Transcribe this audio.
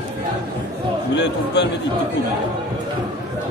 Kubilay topu vermedi, itti Kubilay.